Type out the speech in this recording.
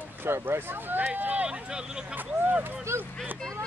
Sorry, Bryce. Hey, Joel, on your toe, little couple more.